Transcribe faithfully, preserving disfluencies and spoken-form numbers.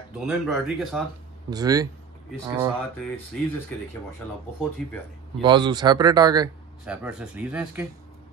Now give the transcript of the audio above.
दोनों एम्ब्रॉयडरी के साथ। जी। इसके साथ स्लीव्स इसके देखिए, माशाल्लाह बहुत ही प्यारे। बाजू सेपरेट आ गए। सेपरेट से स्लीव्स हैं इसके।